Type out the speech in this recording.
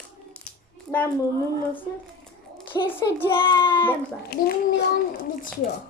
Ben bunu nasıl keseceğim? Bokla. Benim neon bitiyor.